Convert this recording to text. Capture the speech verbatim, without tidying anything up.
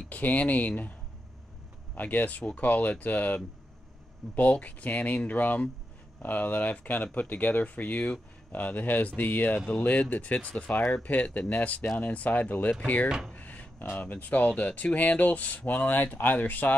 Canning, I guess we'll call it uh, bulk canning drum uh, that I've kind of put together for you. Uh, that has the, uh, the lid that fits the fire pit that nests down inside the lip here. Uh, I've installed uh, two handles, one on either side.